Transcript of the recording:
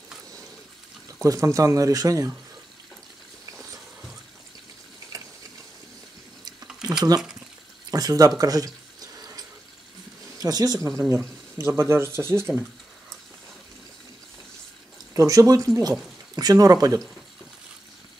Такое спонтанное решение. Особенно, если сюда покрошить сосисок, например, забодяжить сосисками, то вообще будет неплохо. Вообще нора пойдет.